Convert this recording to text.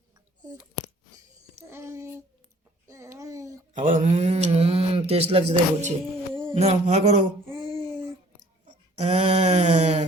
আবার টেস্ট লাগছে তাই বলছি। না, হা করো। হ্যাঁ।